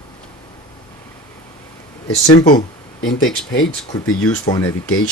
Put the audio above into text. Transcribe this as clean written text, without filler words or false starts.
A simple index page could be used for navigation.